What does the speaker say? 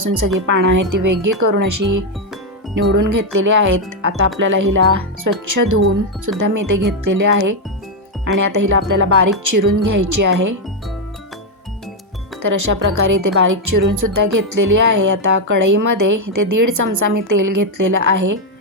सगळी पानं आहेत ती वेगळी करून अशी निवडून घेतलेली आहेत. आता आपल्याला हिला स्वच्छ धुवून सुद्धा मी इथे घेतलेले आहे आणि आता हिला आपल्याला बारीक चिरून घ्यायची आहे. तर अशा प्रकारे इथे बारीक चिरून सुद्धा घेतलेली आहे. आता कढईमध्ये इथे 1.5 चमचा मी तेल घेतलेलं आहे.